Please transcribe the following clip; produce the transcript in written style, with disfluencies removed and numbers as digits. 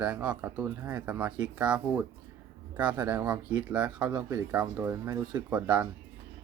ดงออกกระตุ้นให้สมาชิกกล้าพูด กล้าแสดงความคิด และเข้าร่วมกิจกรรมโดยไม่รู้สึกกดดัน